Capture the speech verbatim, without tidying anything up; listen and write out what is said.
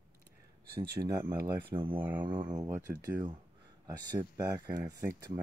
Since you're not in my life no more, I don't know what to do. I sit back and I think to myself.